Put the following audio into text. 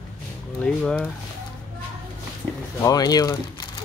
Có lý quá. Bộ này nhiêu thôi?